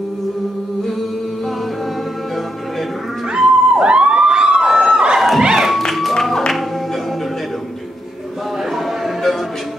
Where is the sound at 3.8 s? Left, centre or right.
Right.